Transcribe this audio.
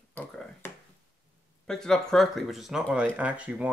Okay. Picked it up correctly, which is not what I actually